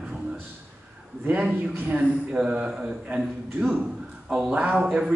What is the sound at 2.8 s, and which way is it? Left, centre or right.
Speech, right.